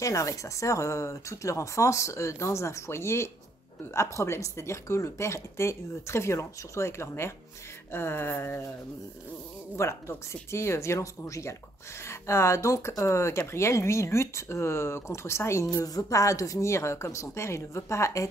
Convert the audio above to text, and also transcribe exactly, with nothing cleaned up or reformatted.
Elle, avec sa sœur, euh, toute leur enfance euh, dans un foyer euh, à problème, c'est-à-dire que le père était euh, très violent, surtout avec leur mère. Euh, voilà, donc c'était euh, violence conjugale, quoi. Euh, donc euh, Gabriel, lui, lutte euh, contre ça, il ne veut pas devenir comme son père, il ne veut pas être